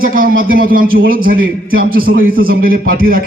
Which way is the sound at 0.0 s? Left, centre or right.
Right.